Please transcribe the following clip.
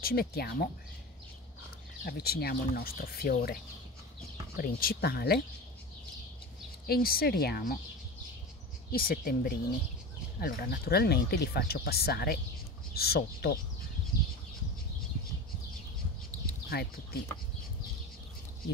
Ci mettiamo, avviciniamo il nostro fiore principale e inseriamo i settembrini. Allora, naturalmente li faccio passare sotto ai tutti i